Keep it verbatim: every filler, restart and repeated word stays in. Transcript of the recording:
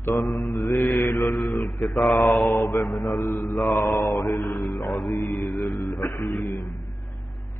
تنزيل الكتاب من الله العزيز الحكيم.